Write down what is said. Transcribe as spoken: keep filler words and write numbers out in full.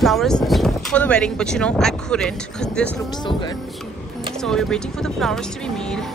Flowers for the wedding, but you know, I couldn't because this looked so good. So we're waiting for the flowers to be made.